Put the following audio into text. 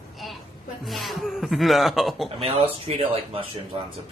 No. No. I mean, let's treat it like mushrooms on some.